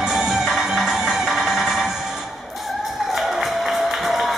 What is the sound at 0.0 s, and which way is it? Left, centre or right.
Music, centre.